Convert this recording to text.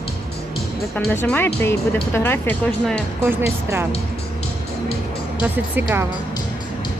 Ви там нажимаєте, і буде фотографія кожної страви. Досить цікаво.